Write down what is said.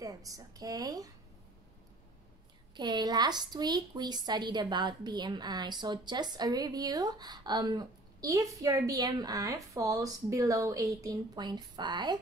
Okay? Okay, last week we studied about BMI. So just a review, if your BMI falls below 18.5,